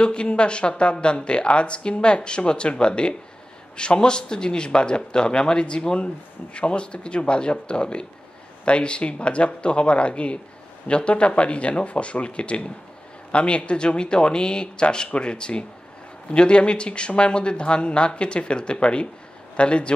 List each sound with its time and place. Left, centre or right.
0.0 s a man's voice: left